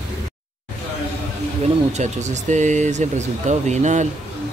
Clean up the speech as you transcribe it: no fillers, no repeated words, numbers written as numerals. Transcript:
Bueno, muchachos, este es el resultado final.